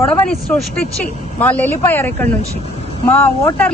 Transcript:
గొడవని సృష్టించి వాళ్ళు వెళ్ళిపోయారు ఇక్కడి నుంచి. మా ఓటర్.